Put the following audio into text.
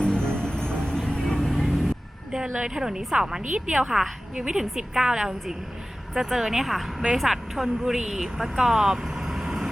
เดินเลยถนนที่2มานิดเดียวค่ะ ยังไม่ถึง19แล้วจริงๆ จะเจอเนี่ยค่ะ บริษัทธนบุรีประกอบ